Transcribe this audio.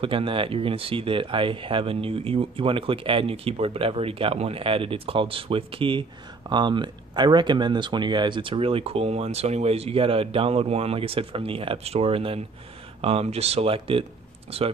Click on that, you're going to see that I have a new, you want to click add new keyboard, but I've already got one added. It's called SwiftKey. I recommend this one, you guys. It's a really cool one. So anyways, you got to download one, like I said, from the App Store, and then just select it. So